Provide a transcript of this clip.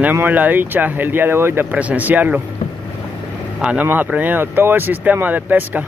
Tenemos la dicha el día de hoy de presenciarlo. Andamos aprendiendo todo el sistema de pesca.